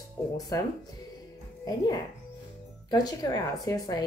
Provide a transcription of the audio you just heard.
Awesome. And yeah, go check her out, seriously.